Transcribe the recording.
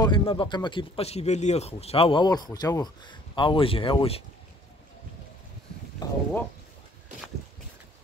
اما باقي ما كيبقاش كيبان ليا الخوت. ها هو الخوت، ها هو جاي، ها هو جاي، ها هو.